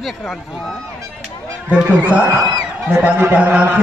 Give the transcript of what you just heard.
बिल्कुल सर, नेपाली पहलवान।